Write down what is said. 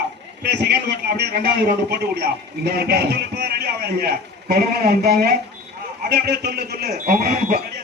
அப்படியே செகண்ட் கோட்ல அப்படியே ரெண்டாவது ரவுண்டு போட்டு குடியா. இந்த சொல்லு, இப்பதான் ரெடி ஆவாங்க. கடவுள் வந்தாங்க. அப்படியே அப்படியே சொல்லு சொல்லு. உங்களுக்கு.